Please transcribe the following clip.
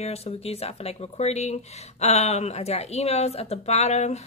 So we can use that for like recording. I got emails at the bottom.